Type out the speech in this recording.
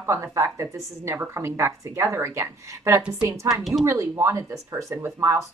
On the fact that this is never coming back together again. But at the same time, you really wanted this person with milestones.